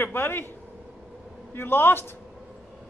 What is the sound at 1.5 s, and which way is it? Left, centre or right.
Speech, left.